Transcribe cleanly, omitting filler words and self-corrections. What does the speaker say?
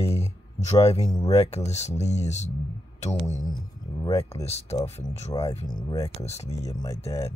Driving recklessly is doing reckless stuff and driving recklessly, and my dad.